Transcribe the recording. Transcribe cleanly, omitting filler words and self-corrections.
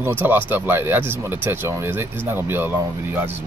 We're gonna talk about stuff like that. I just want to touch on this. It's not gonna be a long video. I just